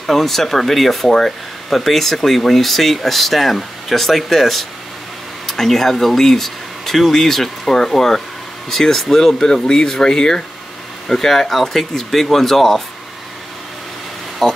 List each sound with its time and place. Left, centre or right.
0.0 s speech: centre
9.4 s speech: left
14.4 s a sound: centre